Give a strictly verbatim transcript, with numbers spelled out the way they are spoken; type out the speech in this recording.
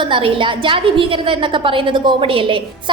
എന്നറിയില്ല. ജാതി ഭീകരത എന്നൊക്കെ പറയുന്നത് കോമഡിയല്ലേ?